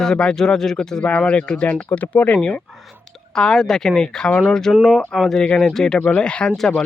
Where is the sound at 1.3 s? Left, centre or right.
Left.